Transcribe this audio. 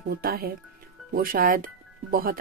होता है वो शायद बहुत।